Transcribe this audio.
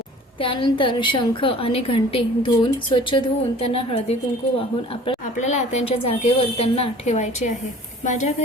त्यानंतर शंख आणि घंटी धुवून, स्वच्छ धुवून त्यांना हळदी कुंकू वाहून आपल्याला त्यांच्या जागेवर त्यांना ठेवायचे आहे. माझ्या घरी.